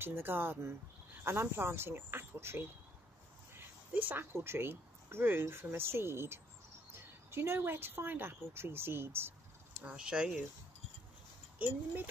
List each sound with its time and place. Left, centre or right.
0.0 s speech: right
3.9 s speech: right
9.8 s speech: centre
11.6 s speech: right